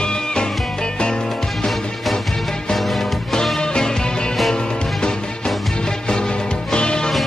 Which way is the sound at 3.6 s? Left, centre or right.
Left.